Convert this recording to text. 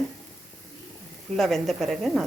ஃபுல்லாக வெந்த பிறகு நான்